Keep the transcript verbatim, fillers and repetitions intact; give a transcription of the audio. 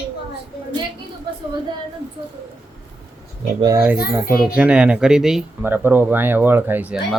મેં કીધું પછી વધારે નથી જોતું. તો ભાઈ, આવી રીતના થોડુંક છે ને એને કરી દઈ. મારા પર્વભાઈ અહીંયા વળ ખાય છે. અને.